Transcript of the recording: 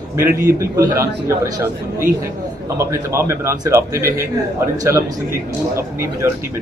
मेरे लिए बिल्कुल हैरान कुन या परेशान कुन नहीं है। हम अपने तमाम मेम्बरान से राब्ते में हैं और इंशाअल्लाह मुस्लिम लीग नून अपनी मेजॉरिटी।